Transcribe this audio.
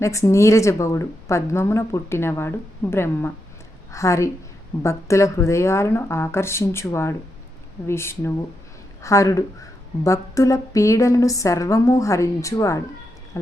Next నీరజభవుడు, పద్మమున పుట్టినవాడు బ్రహ్మ. హరి, భక్తుల హృదయాలను ఆకర్షించువాడు విష్ణువు. హరుడు, భక్తుల పీడలను సర్వము హరించువాడు.